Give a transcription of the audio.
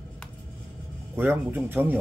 고향 우정 정이.